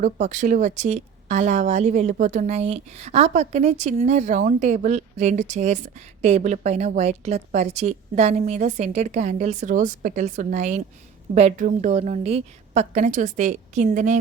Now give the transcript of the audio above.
పక్షులు వచ్చి అలా వాలి వెళ్ళిపోతున్నాయి. ఆ పక్కనే చిన్న round table, రెండు చైర్స్. టేబుల్ పైన వైట్ క్లాత్ పరిచి దాని మీద scented candles, rose petals ఉన్నాయి. బెడ్రూమ్ డోర్ నుండి పక్కన చూస్తే కిందనే.